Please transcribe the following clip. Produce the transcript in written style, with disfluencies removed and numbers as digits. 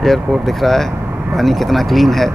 Airport दिख रहा है, पानी कितना क्लीन है।